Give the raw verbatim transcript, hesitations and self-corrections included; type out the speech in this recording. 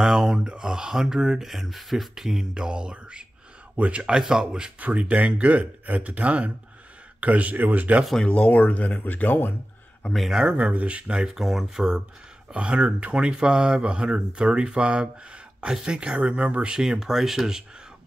Around a hundred and fifteen dollars, which I thought was pretty dang good at the time, 'cause it was definitely lower than it was going. I mean, I remember this knife going for a hundred twenty-five, a hundred thirty-five. I think I remember seeing prices